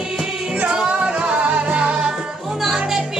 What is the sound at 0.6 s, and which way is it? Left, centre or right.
Music, right.